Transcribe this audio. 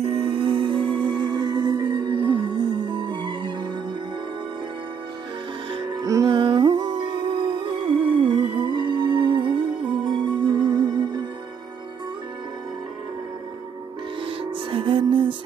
No. Sadness.